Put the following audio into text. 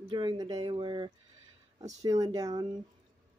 During the day where I was feeling down.